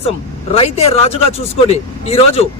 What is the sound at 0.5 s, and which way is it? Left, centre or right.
A man's voice, left.